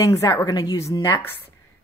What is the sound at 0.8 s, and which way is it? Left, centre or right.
Speech, left.